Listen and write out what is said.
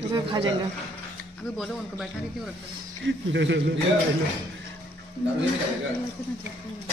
खा जाएंगे। अभी बोलो उनको, बैठा के क्यों रखा है?